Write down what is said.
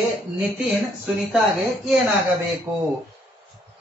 ನಿತಿನ್ ಸುನೀತಾಗೆ ಏನಾಗಬೇಕು?